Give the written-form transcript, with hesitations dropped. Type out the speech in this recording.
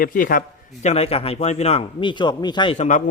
FC ครับ จังไดก็ให้พ่อแม่พี่น้อง มีโชค มีชัยสำหรับ